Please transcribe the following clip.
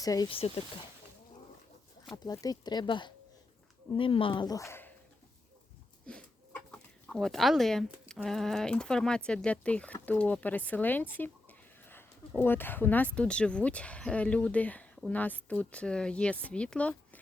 І все таке. А платити треба немало. От, але інформація для тих, хто переселенці. От, у нас тут живуть люди, у нас тут є світло.